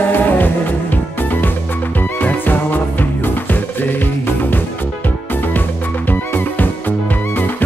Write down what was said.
That's how I feel today.